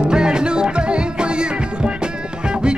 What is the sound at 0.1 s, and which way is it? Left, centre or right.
Music, right.